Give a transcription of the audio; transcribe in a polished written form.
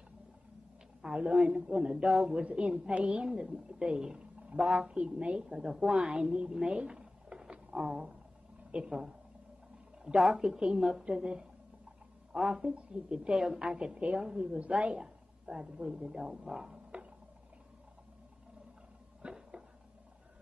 I learned when a dog was in pain, the bark he'd make or the whine he'd make, or if a darky came up to the office, I could tell he was there by the way the dog barked.